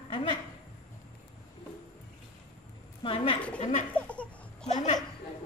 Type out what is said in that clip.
Ăn mạnh. Ăn mạnh, ăn mạnh. Ăn mạnh.